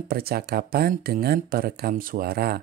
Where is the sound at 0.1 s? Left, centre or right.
Right.